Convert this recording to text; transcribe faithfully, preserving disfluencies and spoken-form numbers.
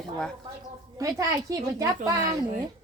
วะ ไม่ถ่ายคลิปมาจับปลาหนี